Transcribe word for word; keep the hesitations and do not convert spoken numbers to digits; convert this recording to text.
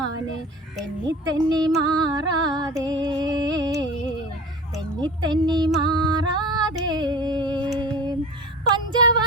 തെന്നി തെന്നി മാറാതെ, തെന്നി തെന്നി മാറാതെ. പഞ്ചവ.